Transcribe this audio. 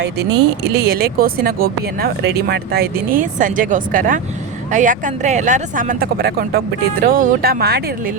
ಇದ್ದೀನಿ. ಇಲ್ಲಿ ಎಲೆಕೋಸಿನ ಗೋಬಿಯನ್ನು ರೆಡಿ ಮಾಡ್ತಾ ಇದ್ದೀನಿ ಸಂಜೆಗೋಸ್ಕರ. ಯಾಕಂದರೆ ಎಲ್ಲರೂ ಸಾಮಾನು ತಗೊಬರಕ್ಕೆ ಹೊಂಟೋಗ್ಬಿಟ್ಟಿದ್ರು, ಊಟ ಮಾಡಿರಲಿಲ್ಲ.